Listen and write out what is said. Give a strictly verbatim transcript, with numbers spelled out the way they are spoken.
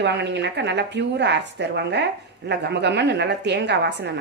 வாங்கினீங்கன்னாக்கா நல்லா பியூராக அரைச்சி தருவாங்க. நல்லா கமகமன்னு நல்லா தேங்காய் வாசனை.